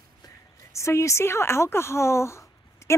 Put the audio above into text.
So you see how alcohol